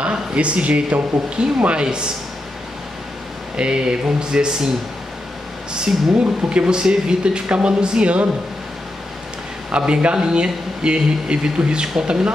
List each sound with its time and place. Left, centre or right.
0.4 s a man's voice: right
3.5 s a man's voice: right
5.7 s a man's voice: right
9.7 s a man's voice: right